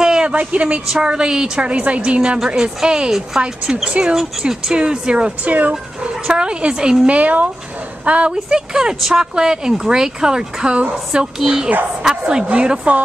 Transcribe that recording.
Hey, I'd like you to meet Charlie. Charlie's ID number is A5222202. Charlie is a male. We think kind of chocolate and gray colored coat, silky. It's absolutely beautiful.